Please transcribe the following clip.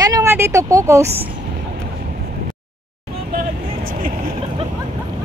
Ano nga dito, focus?